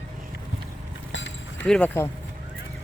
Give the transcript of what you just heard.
Buyur bakalım.